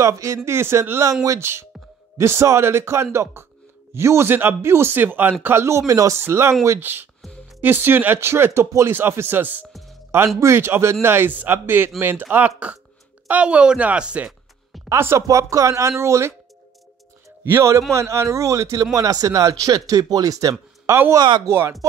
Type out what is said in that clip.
Of indecent language, disorderly conduct, using abusive and calumnious language, issuing a threat to police officers, and breach of the Noise Abatement Act. I will not say. As a Popcaan unruly. Yo, the man unruly till the man has send all threat to the police them. I want go on.